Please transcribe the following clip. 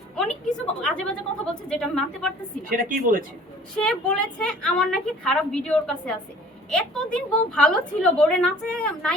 অনেক কিছু আজে বাজে কথা বলছে যেটা আমি মানতে পারতেছি না। সেটা কি বলেছে? সে বলেছে আমার নাকি খারাপ ভিডিও ওর কাছে আছে। এতদিন বউ ভালো ছিল, বউরে নাচে নাই।